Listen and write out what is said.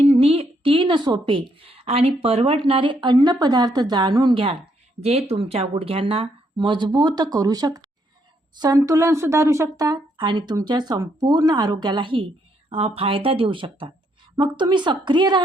तीन सोपे आणि परवडणारे अन्नपदार्थ जाणून घ्या, जे तुमच्या गुडघ्यांना मजबूत करू शकतात, संतुलन सुधारू शकतात आणि तुमच्या संपूर्ण आरोग्यालाही फायदा देऊ शकतात. मग तुम्ही सक्रिय राहा.